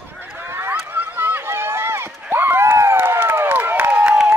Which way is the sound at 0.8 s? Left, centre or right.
Right.